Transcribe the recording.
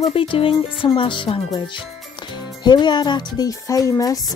We'll be doing some Welsh language. Here we are at the famous